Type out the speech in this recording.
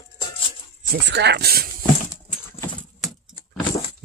Some scraps.